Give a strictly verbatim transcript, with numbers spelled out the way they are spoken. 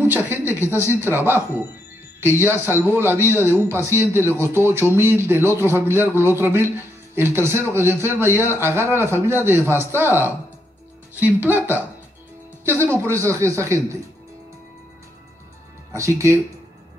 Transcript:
Mucha gente que está sin trabajo, que ya salvó la vida de un paciente, le costó ocho mil, del otro familiar con el otro mil, el tercero que se enferma ya agarra a la familia devastada, sin plata. ¿Qué hacemos por esa, esa gente? Así que